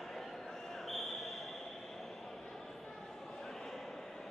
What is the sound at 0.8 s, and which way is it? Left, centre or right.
Basketball bounce, centre.